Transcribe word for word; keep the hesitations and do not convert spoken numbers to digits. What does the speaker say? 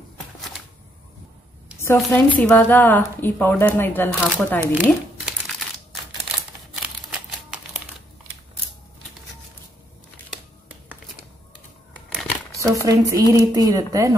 So friends, ಇವಾಗ ಈ ಪೌಡರ್ನ ಇದ್ರಲ್ಲಿ ಹಾಕೋತಾ ಇದ್ದೀನಿ. ಸೊ ಫ್ರೆಂಡ್ಸ್, ಈ ರೀತಿ ಇರುತ್ತೆ.